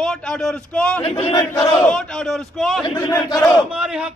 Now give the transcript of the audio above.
Court orders को implement करो, court orders को इम्प्लीमेंट करो। हमारे हक।